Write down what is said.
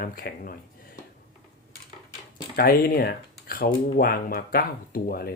ำแข็งหน่อย ไกด์เนี่ยเขาวางมา 9 ตัวเลย